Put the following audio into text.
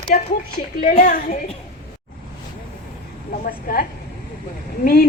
त्या खूप शिकलेल्या आहेत. नमस्कार, मी.